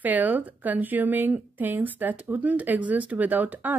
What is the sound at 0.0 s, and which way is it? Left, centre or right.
Speech, right.